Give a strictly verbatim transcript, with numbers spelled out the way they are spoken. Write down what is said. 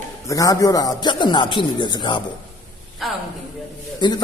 စကားပြောတာပြဿနာဖြစ်နေတဲ့စကားပေါ့။ အဲ့တော့မသိဘူးဗျာဒီလို။ အင်း။